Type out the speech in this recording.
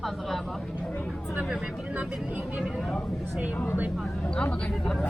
Fazla galiba. Hatırlamıyorum yani. Birinden birinin ilmiye, birinin şeyi buğdayı fazla. Ama bu da güzel.